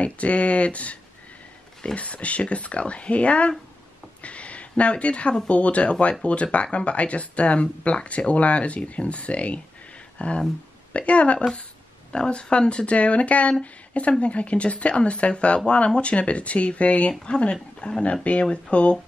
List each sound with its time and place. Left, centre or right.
0.0 s speech: left
2.0 s speech: left
4.2 s a sound: left
5.5 s speech: left